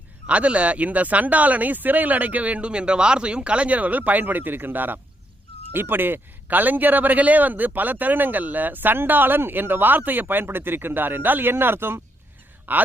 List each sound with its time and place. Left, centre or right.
0.3 s a man's voice: right
12.7 s a man's voice: right